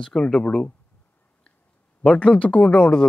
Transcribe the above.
తీసుకునేటప్పుడు బట్టలు ఉతుక్కుంటూ ఉంటుంది.